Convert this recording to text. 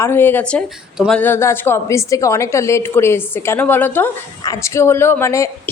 হয়ে গেছে। তোমাদের দাদা আজকে অফিস থেকে অনেকটা লেট করে এসেছে। কেন বলো তো? আজকে হলো মানে।